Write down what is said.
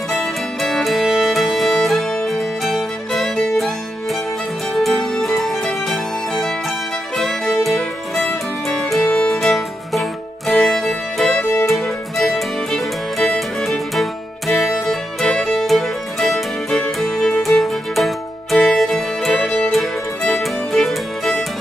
(no speech)